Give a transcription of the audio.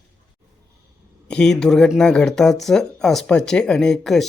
ही दुर्घटना घडताच आसपासचे अनेक.